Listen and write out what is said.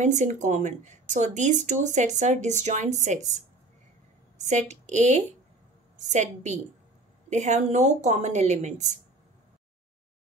In common. So these two sets are disjoint sets. Set A, set B. They have no common elements.